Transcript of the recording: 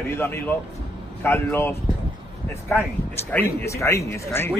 Querido amigo Carlos Escaín.